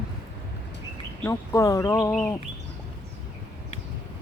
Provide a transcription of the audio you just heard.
นกกระรอก